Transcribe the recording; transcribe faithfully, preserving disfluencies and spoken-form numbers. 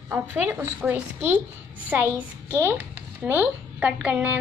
और फिर उसको इसकी साइज़ के में कट करना है।